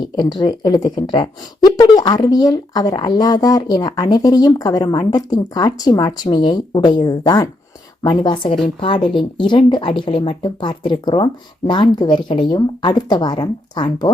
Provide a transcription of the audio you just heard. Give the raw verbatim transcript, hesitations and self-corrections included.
என்று எழுதுகின்றார். இப்படி அறிவியல் அவர் அல்லாதார் என அனைவரையும் கவரும் அண்டத்தின் காட்சி மாட்சிமையை உடையதுதான். மணிவாசகரின் பாடலின் இரண்டு அடிகளை மட்டும் பார்த்திருக்கிறோம். நான்கு வரிகளையும் அடுத்த வாரம் காண்போம்.